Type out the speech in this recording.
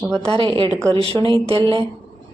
વધારે એડ કરીશું નહીં તેલને.